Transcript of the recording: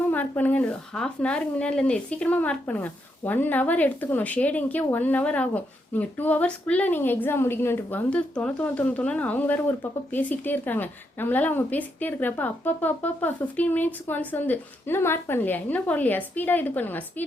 Mark பண்ணுங்க. Half an ஹவருக்கு முன்னாடிலேருந்தே சீக்கிரமாக மார்க் பண்ணுங்கள். 1 ஹவர் எடுத்துக்கணும், ஷேடிங்க்கே 1 ஹவர் ஆகும். நீங்கள் 2 ஹவர்ஸ்க்குள்ளே நீங்கள் எக்ஸாம் முடிக்கணுன்ட்டு வந்து தொண தொண தொண தொணன்னு அவங்க வேறு ஒரு பக்கம் பேசிக்கிட்டே இருக்காங்க. நம்மளால் அவங்க பேசிக்கிட்டே இருக்கிறப்ப அப்பப்போ அப்பப்போ 15 மினிட்ஸ்க்கு ஒன்ஸ் வந்து இன்னும் மார்க் பண்ணலையா, இன்னும் போடலையா, ஸ்பீடாக இது பண்ணுங்கள், ஸ்பீடாக.